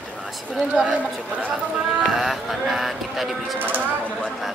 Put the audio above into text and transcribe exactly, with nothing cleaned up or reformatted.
Terima kasih banget, syukur alhamdulillah karena kita diberi kesempatan untuk membuat lagu.